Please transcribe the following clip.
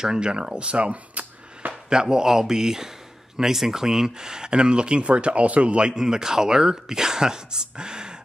In general. So that will all be nice and clean. And I'm looking for it to also lighten the color because